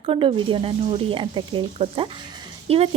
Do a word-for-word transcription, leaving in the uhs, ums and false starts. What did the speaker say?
ಕೊಂಡು ವಿಡಿಯೋನ ನೋಡಿ ಅಂತ ಕೇಳ್ಕೊತಾ ಇವತ್ತಿನ.